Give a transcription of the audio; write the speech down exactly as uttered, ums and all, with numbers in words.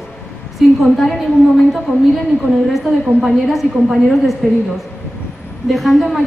Sin contar en ningún momento con Miren ni con el resto de compañeras y compañeros despedidos, dejando en